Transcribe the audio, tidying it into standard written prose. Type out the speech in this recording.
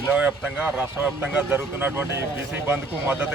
జిల్లా వ్యాప్తంగా, రాష్ట్ర వ్యాప్తంగా జరుగుతున్నటువంటి బీసీ బంద్కు మద్దతు.